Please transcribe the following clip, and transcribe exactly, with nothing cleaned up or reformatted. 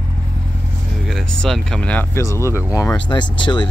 We got the sun coming out. Feels a little bit warmer. It's nice and chilly.